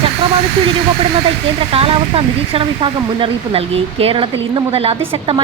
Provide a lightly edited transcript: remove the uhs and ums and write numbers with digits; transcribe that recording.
ചക്രവാത ചുഴി രൂപപ്പെടുന്നതായി കേന്ദ്ര കാലാവസ്ഥാ നിരീക്ഷണ വിഭാഗം മുന്നറിയിപ്പ് നൽകി. കേരളത്തിൽ ഇന്നു മുതൽ അതിശക്തമായ